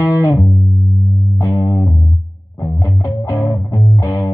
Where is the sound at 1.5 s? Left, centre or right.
Left.